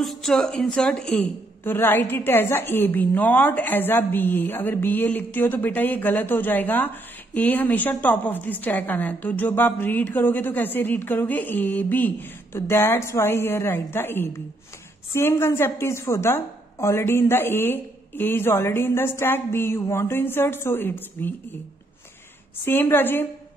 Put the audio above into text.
To insert A, तो write it as a AB, not as a BA. अगर BA लिखते हो तो बेटा ये गलत हो जाएगा। A हमेशा top of the stack आना है। तो जब आप रीड करोगे तो कैसे रीड करोगे? AB. तो that's why here write the AB. Same concept is for the already in the A, A is already in the stack, B you want to insert, so it's BA. Same Raje.